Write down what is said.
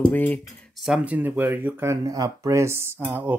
Be something where you can press or